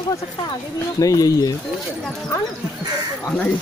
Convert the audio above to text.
हो सकता है आगे भी हो। नहीं, यही है।